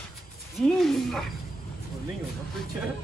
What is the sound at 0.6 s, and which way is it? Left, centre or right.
Speech, centre.